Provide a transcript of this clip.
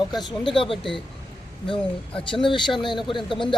అవకాశం ఉంది కాబట్టి మేము ఆ చిన్న విషయాన్ని అయినా కూడా ఇంతమంది.